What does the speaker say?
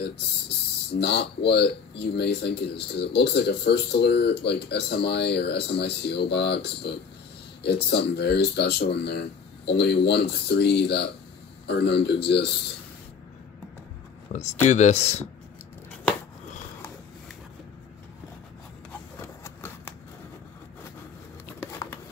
It's not what you may think it is, because it looks like a First Alert, like SMI or SMICO box, but it's something very special in there. Only one of three that are known to exist. Let's do this.